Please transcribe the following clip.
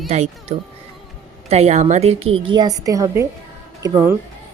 দায়িত্ব। তাই আমাদেরকে এগিয়ে আসতে হবে এবং।